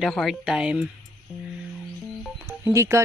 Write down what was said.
A hard time. Hindi ka.